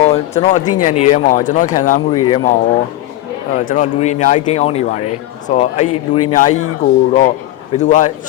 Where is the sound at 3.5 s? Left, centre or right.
Left.